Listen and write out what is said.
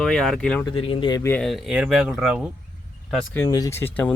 6 kilometre తిరిగింది. Air బ్యాగులు రావు. Touch screen music system.